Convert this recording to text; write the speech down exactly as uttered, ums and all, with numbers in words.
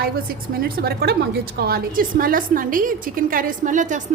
Five six minutes వరకు కూడా మగ్గించుకోవాలి. స్మెల్ వస్తుందండి, chicken curry smell వచ్చేస్తుంది.